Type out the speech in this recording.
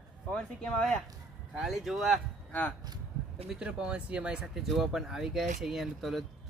પવનસિંહ કેમ આવ્યા? ખાલી જોવા. હા, તો મિત્રો, પવનસિંહ અમારી સાથે જોવા પણ આવી ગયા છે અહીંયા.